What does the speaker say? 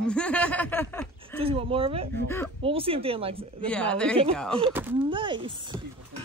Does he want more of it? Well, we'll see if Dan likes it. If not, we Yeah, there you go. Nice.